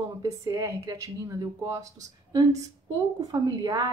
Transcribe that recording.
PCR, creatinina, leucócitos, antes pouco familiares.